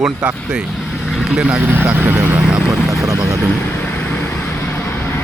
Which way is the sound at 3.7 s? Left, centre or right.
Left.